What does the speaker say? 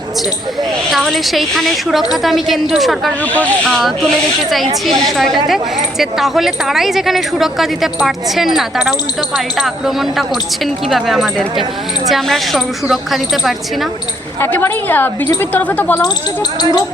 হচ্ছে। তাহলে সেইখানে সুরক্ষা তো আমি কেন্দ্রীয় সরকারের উপর তুলে দিতে চাইছি বিষয়টাতে, যে তাহলে তারাই যেখানে সুরক্ষা দিতে পারছেন না, তারা উল্টো পাল্টা আক্রমণটা করছেন কিভাবে আমাদেরকে, যে আমরা সুরক্ষা দিতে পারছি না। একেবারেই বিজেপির তরফে তো বলা হচ্ছে যে পুরো